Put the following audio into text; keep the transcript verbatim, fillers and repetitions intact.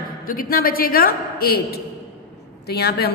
तो कितना बचेगा? एट। तो यहाँ पे हम।